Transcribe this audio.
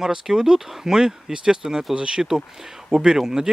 Заморозки уйдут, мы, естественно, эту защиту уберем.